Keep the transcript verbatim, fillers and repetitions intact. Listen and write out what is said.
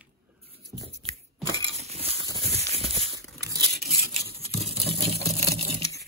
(no speech)